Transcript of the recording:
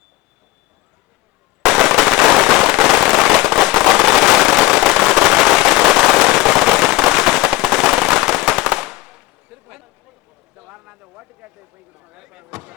இந்த வாரம் நான் அந்த ஓட்டு கேட்டு போய்.